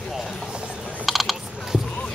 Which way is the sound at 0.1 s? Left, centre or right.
Centre.